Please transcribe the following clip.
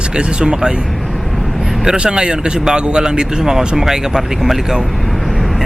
Kaysa sumakay. Pero sa ngayon, kasi bago ka lang dito sumakay, sumakay ka para di ka maligaw.